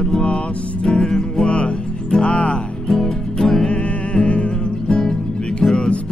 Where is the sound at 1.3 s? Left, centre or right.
Left.